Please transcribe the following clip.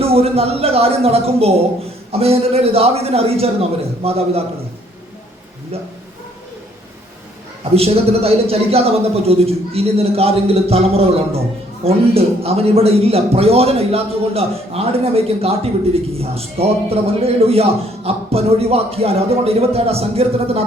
ഒരു നല്ല കാര്യം നടക്കുമ്പോ അമേന്റെ ദാവീദിനെ അറിയിച്ചായിരുന്നു അവര് മാതാപിതാക്കള്? ഇല്ല. അഭിഷേകത്തിന്റെ തൈലം ചലിക്കാതെ വന്നപ്പോ ചോദിച്ചു, ഇനി നിനക്ക് ആരെങ്കിലും തലമുറകളുണ്ടോ? ഉണ്ട്, അവൻ ഇവിടെ ഇല്ല. പ്രയോജനം ഇല്ലാത്തതുകൊണ്ട് ആടിനെ വയ്ക്കും കാട്ടി വിട്ടിരിക്കുക. സ്തോത്രം, ഹല്ലേലൂയ. അപ്പൻ ഒഴിവാക്കിയാൽ. അതുകൊണ്ട് 27-ാം സങ്കീർത്തനത്തിന്.